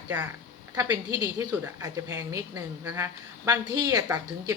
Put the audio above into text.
จะถ้าเป็นที่ดีที่สุดอาจจะแพงนิดนึงนะคะ บางที่ตัดถึง